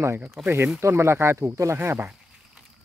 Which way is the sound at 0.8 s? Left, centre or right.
Right.